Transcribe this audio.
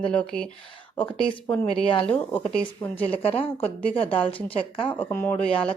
ఇందులోకి 1 tea spoon మిరియాలు, 1 tea spoon జీలకర్ర, కొద్దిగా దాల్చిన చెక్క, ఒక 3 యాలకులు.